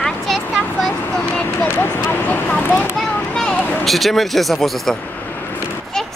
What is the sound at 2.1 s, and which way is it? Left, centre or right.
Speech, left.